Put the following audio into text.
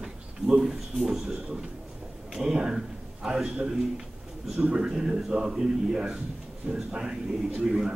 Look at the school system. And I studied the superintendents of MPS since 1983 when I